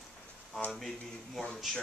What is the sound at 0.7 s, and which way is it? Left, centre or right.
Speech, centre.